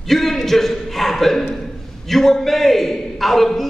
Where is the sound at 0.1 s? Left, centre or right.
Centre.